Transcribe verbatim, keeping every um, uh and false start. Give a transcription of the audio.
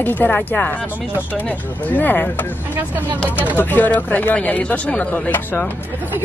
Γλιτεράκια. Α, νομίζω αυτό είναι. Ναι. Το πιο ωραίο κραγιόν είναι, δώσε μου να το δείξω.